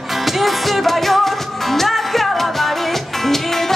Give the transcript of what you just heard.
Птицы поют над головами.